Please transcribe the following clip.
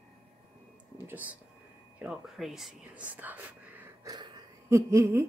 You just get all crazy and stuff.